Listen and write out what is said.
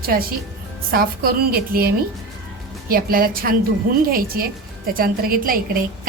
अशी साफ करून घेतली आहे मी. ही आपल्याला छान धुवून घ्यायची आहे. त्याच्यानंतर घेतला इकडे एक.